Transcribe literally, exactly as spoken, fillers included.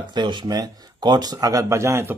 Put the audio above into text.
सकते उसमें। कॉर्ड्स अगर बजाएं तो।